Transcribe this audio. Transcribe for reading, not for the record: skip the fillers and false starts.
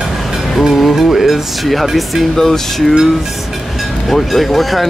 Ooh, who is she? Have you seen those shoes? What kind